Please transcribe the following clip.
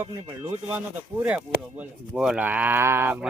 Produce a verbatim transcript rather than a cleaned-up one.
નહીં પણ લૂંટવાનો તો પૂરેપૂરો, બોલો. બોલો આ.